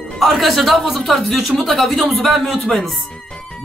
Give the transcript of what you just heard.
Arkadaşlar daha fazla bu tarz video için mutlaka videomuzu beğenmeyi unutmayınız.